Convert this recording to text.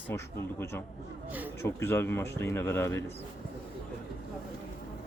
Hoş bulduk hocam. Çok güzel bir maçta yine beraberiz.